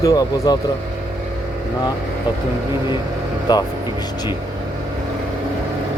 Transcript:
Або завтра на автомобілі DAF XG.